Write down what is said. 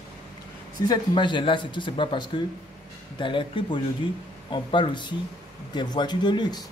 Si cette image est là, c'est tout simplement parce que dans les clips aujourd'hui, on parle aussi des voitures de luxe.